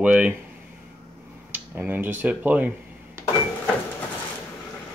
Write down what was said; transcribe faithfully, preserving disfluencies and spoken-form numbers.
Way, and then just hit play.